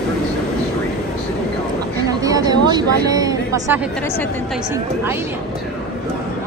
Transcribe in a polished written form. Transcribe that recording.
En el día de hoy vale el pasaje 3.75. Ahí viene.